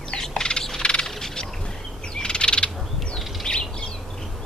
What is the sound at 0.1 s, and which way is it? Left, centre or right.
Bird, centre.